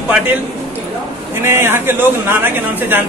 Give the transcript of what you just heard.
पाटिल, जिन्हें यहाँ के लोग नाना के नाम से जानते।